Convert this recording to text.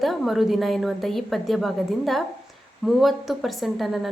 ಮರುದಿನ ಎನ್ನುವಂಥ ಈ ಪದ್ಯ ಭಾಗದಿಂದ 30%ನ್ನು ನಾನು.